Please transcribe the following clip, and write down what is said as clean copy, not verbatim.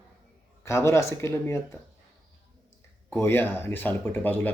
का बरं असं केलं मी आता? कोया आणि सालपट बाजूला.